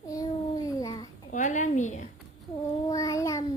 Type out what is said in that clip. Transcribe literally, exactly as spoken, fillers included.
Yulad. Walam. Walam.